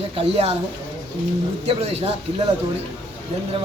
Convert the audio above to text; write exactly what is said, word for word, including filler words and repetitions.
కళ్యాణం, నృత్య ప్రదర్శన పిల్లలతోని.